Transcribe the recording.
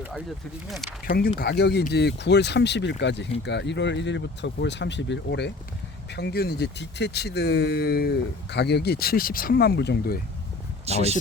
알려드리면 평균 가격이 이제 9월 30일까지, 그러니까 1월 1일부터 9월 30일 올해 평균 이제 detached 가격이 73만 불 정도에 나와.